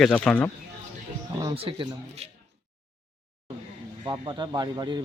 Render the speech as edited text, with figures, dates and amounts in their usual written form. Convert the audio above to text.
ঠিক আছে, আপনার নাম? আমার নাম সেকেন্ড। বাব্বাটা বাড়ি বাড়ি।